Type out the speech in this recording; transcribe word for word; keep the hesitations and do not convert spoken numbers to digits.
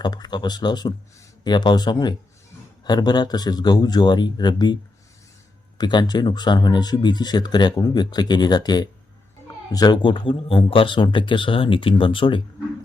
फटका बसला असून या पावसामुळे हरभरा तसेच गहू, ज्वारी, रब्बी पिकांचे नुकसान होण्याची भीती शेतकऱ्याकडून व्यक्त केली जाते आहे. जळकोटहून ओंकार सोनटक्केसह नितीन बनसोडे.